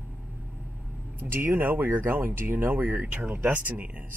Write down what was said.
Do you know where you're going? Do you know where your eternal destiny is?